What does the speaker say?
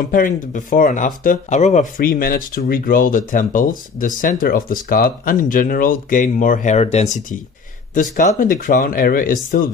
Comparing the before and after, Aroa 3 managed to regrow the temples, the center of the scalp, and in general gain more hair density. The scalp in the crown area is still